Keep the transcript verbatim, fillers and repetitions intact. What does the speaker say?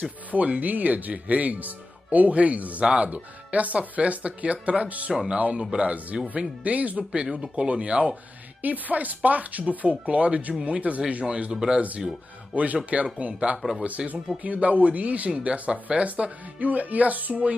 Folia de Reis ou Reisado, essa festa que é tradicional no Brasil, vem desde o período colonial e faz parte do folclore de muitas regiões do Brasil. Hoje eu quero contar para vocês um pouquinho da origem dessa festa e a sua